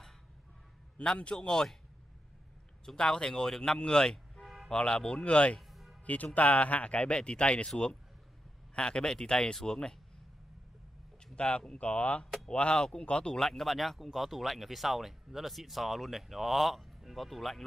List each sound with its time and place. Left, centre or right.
0.9 s a man's voice: left
2.8 s a man's voice: centre
5.7 s music: centre
6.0 s a man's voice: left; by 9.9 s centre
11.3 s a man's voice: left
13.5 s speech: centre